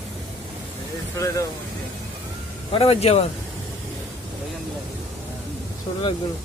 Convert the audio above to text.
কটা বাজছে আবার? ছোট লাগবে না।